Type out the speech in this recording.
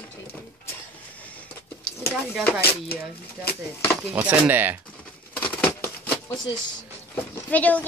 The daddy does idea. He does it. What's in there? What's this? Video.